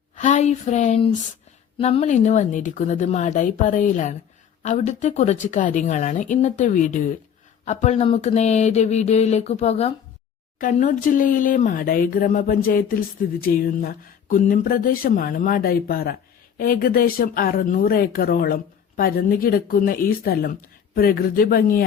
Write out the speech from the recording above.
Hi friends, നമ്മൾ ഇന്ന് വന്നിരിക്കുന്നത് മാടായിപ്പാറയിലാണ്. അവിടുത്തെ കുറച്ച് കാര്യങ്ങളാണ് ഇന്നത്തെ വീഡിയോയിൽ. അപ്പോൾ നമുക്ക് നേരെ വീഡിയോയിലേക്ക് പോകാം. കണ്ണൂർ ജില്ലയിലെ മാടായി ഗ്രാമപഞ്ചായത്തിൽ സ്ഥിതി ചെയ്യുന്ന കുന്നിൻ പ്രദേശമാണ് മാടായിപ്പാറ. ഏകദേശം 600 ഏക്കറോളം പരന്നു കിടക്കുന്ന ഈ സ്ഥലം പ്രകൃതി ഭംഗിയാൽ.